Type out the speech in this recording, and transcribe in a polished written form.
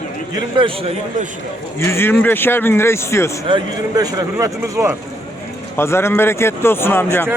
25 lira, 25 lira. 125'er bin lira istiyoruz. He, 125 lira. Hürmetimiz var. Pazarın bereketli olsun amcam.